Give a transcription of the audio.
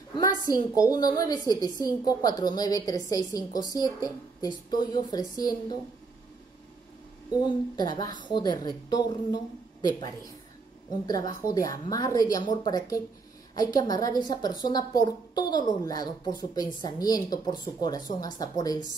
Más 51975493657. Te estoy ofreciendo un trabajo de retorno de pareja, un trabajo de amarre de amor para que hay que amarrar a esa persona por todos los lados, por su pensamiento, por su corazón, hasta por el